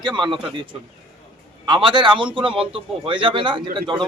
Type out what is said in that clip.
মান্যতা দিয়ে চলি। আমাদের এমন কোনো মন্তব্য হয়ে যাবে না যেটা।